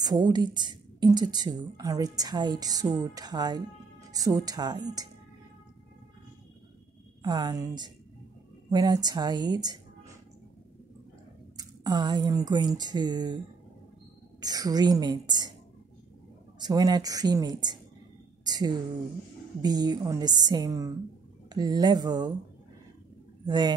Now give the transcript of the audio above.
Fold it into two and retie it so tight. And when I tie it, I am going to trim it. So when I trim it to be on the same level, then